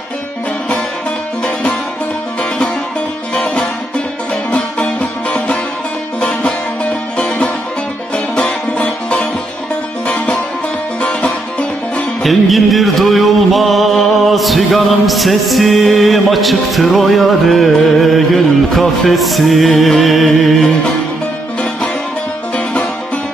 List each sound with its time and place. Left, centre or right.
4.5 s music: centre
8.7 s music: centre
12.2 s music: centre